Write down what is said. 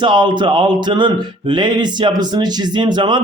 6. 6'nın Lewis yapısını çizdiğim zaman